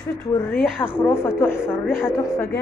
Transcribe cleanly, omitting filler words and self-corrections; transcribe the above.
والريحه خرافه تحفة، الريحة تحفة.